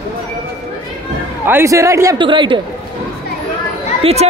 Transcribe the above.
Ayush right left right पीछे।